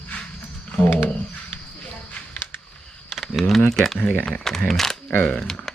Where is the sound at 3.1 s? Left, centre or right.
Centre.